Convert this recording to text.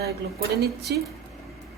এগুলো করে নিচ্ছি।